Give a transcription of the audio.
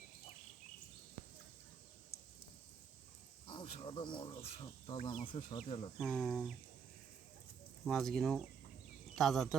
সাদা তাজা মাছের সাথে আলাদা। মাছগুলো তাজা তো।